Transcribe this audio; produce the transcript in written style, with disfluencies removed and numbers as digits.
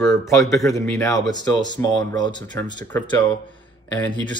Were probably bigger than me now, but still small in relative terms to crypto. And he just